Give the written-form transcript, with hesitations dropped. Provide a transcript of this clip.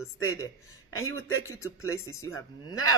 Stay there. And he will take you to places you have never.